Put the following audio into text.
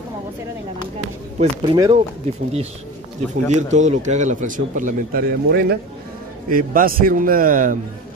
Como vocero de la bancada. Pues primero difundir todo lo que haga la fracción parlamentaria de Morena. Va a ser una